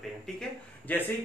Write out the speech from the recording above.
हैं, ठीक है। जैसे।